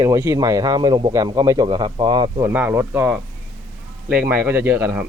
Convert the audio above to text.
หัวฉีดใหม่ถ้าไม่ลงโปรแกรมก็ไม่จบนะครับ เพราะส่วนมากรถก็ เลขไมล์ก็จะเยอะกันครับ